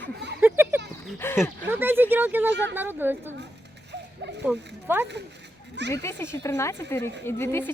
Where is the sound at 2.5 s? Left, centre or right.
Right.